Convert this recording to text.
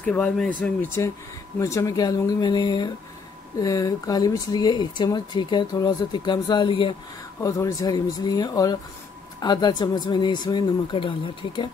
उसके बाद मैं इसमें मिर्चों में क्या लूँगी, मैंने काली मिर्च ली है 1 चम्मच, ठीक है, थोड़ा सा तिक्का मसाला लिया है और थोड़ी सी हरी मिर्च ली है और आधा चम्मच मैंने इसमें नमक का डाला, ठीक है।